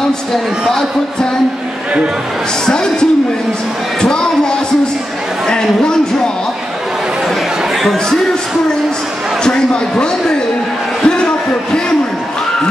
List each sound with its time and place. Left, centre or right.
2.6 s speech: centre
4.0 s a sound: centre
5.5 s speech: centre
7.8 s a man's voice: centre
9.4 s a man's voice: centre
11.1 s a sound: centre